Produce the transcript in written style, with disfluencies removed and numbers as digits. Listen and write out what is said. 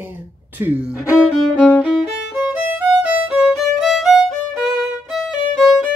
And 2.